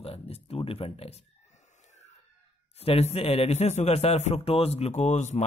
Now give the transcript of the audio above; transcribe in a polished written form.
These two different types. Reducing sugars are fructose, glucose,